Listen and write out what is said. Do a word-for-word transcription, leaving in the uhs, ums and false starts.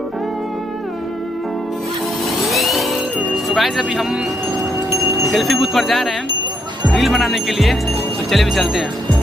So guys अभी हम selfie booth पर जा रहे हैं रील बनाने के लिए, तो चलिए भी चलते हैं।